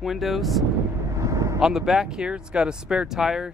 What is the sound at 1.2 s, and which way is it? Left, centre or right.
Vehicle, right.